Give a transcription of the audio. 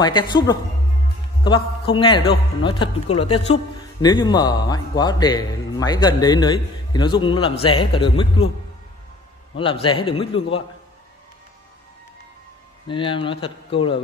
Máy test sub đâu, các bác không nghe được đâu. Nói thật một câu là test sub, nếu như mở mạnh quá để máy gần đến đấy thì nó rung, nó làm ré cả đường mic luôn, nó làm ré hết đường mic luôn các bạn. Nên em nói thật câu là.